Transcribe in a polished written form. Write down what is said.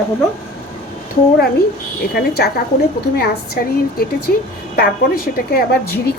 হলো থোড় আমি এখানে চাকা করে প্রথমে আঁশ ছাড়িয়ে কেটেছি, তারপরে সেটাকে আবার ঝিরি।